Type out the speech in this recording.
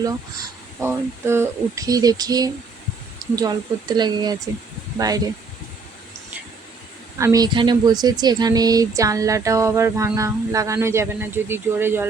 তো উঠি দেখি জল পড়তে লেগে গেছে বাইরে। আমি এখানে বসেছি, এখানে এই জানলাটাও আবার ভাঙা, লাগানো যাবে না যদি জোরে জল।